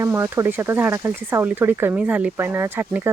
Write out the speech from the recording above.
त्यामुळं थोडीशी आता झाडाखालची सावली थोडी कमी झाली, पण छाटणी.